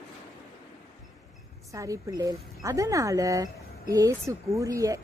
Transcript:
சரி பிள்ளைகள், அதனால இயேசு கூறிய